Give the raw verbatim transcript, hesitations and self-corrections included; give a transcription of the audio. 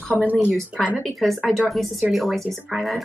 Commonly used primer, because I don't necessarily always use a primer.